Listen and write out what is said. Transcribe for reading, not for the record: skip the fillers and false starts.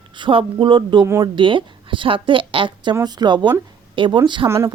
সবগুলো ডুমুর দিয়ে সাথে 1 চামচ লবণ এবং সামান্য।